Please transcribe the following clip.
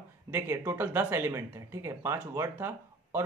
देखिए total 10 element थे, ठीक है, 5 वर्ड था और।